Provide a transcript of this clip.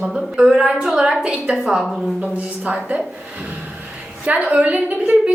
Öğrenci olarak da ilk defa bulundum dijitalde. Yani öğrenilebilir bir